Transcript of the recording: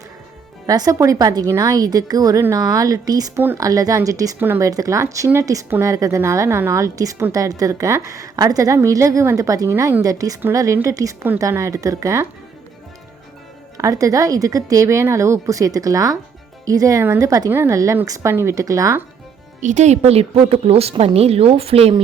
ரசப்பொடி பார்த்திங்கன்னா இதுக்கு ஒரு 4 டீஸ்பூன் அல்லது 5 டீஸ்பூன் நம்ம எடுத்துக்கலாம். சின்ன டீஸ்பூனாக இருக்கிறதுனால நான் 4 டீஸ்பூன் தான் எடுத்திருக்கேன். அடுத்ததாக மிளகு வந்து பார்த்திங்கன்னா இந்த டீஸ்பூனில் 2 டீஸ்பூன் தான் நான் எடுத்திருக்கேன். அடுத்ததாக இதுக்கு தேவையான அளவு உப்பு சேர்த்துக்கலாம். இதை வந்து பார்த்திங்கன்னா நல்லா மிக்ஸ் பண்ணி விட்டுக்கலாம். இதை இப்போ லிட் போட்டு க்ளோஸ் பண்ணி லோ ஃப்ளேம்.